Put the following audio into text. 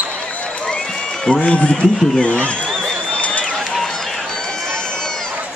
Rams with the keeper there.